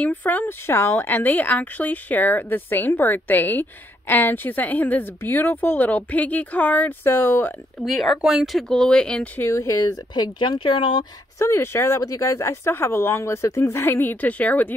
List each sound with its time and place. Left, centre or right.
0.0 s speech: left
7.1 s speech: left
7.8 s speech: centre
8.2 s speech: centre
8.5 s speech: centre
9.4 s speech: left
10.1 s speech: left
11.3 s speech: left
12.0 s speech: left